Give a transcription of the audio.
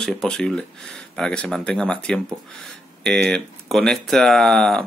Si es posible, para que se mantenga más tiempo. Con esta